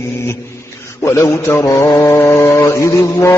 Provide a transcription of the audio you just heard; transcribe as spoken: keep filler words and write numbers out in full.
ولو ترى إذ.